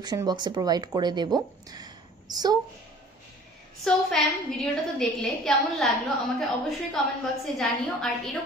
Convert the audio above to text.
বক্সে প্রোভাইড করে দেবো। সো ফ্যাম, ভিডিওটা তো দেখলে, কেমন লাগলো আমাকে অবশ্যই কমেন্ট বক্সে জানিও। আর এরকম।